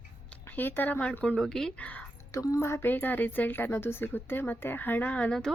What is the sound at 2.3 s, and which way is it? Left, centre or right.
Speech, left.